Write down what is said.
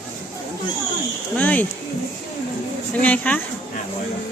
เมย เป็นไงคะ 500